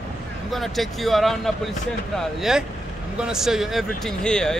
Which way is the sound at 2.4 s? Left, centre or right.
Centre.